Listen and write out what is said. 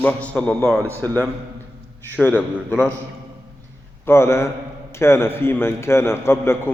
Sallallahu aleyhi ve sellem şöyle buyurdular. Kâle kâne fî men kâne qablekum.